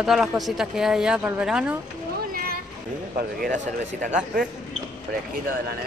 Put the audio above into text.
Todas las cositas que hay ya para el verano. Para que quiera cervecita Casper, fresquita de la nevera.